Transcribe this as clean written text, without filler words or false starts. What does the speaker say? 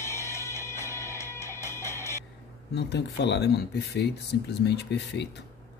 Não tem o que falar, né, mano? Perfeito, simplesmente perfeito.